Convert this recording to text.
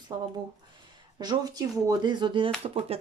Слава Богу. Жовті Води з 11 по 15.